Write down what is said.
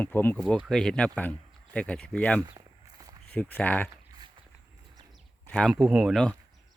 ผมก็บ่เคยเห็นนาปัง แต่ก็สิพยายาม ศึกษา ถามผู้หูเนาะ